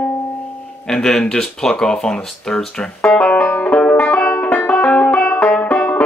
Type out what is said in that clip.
And then just pluck off on the third string.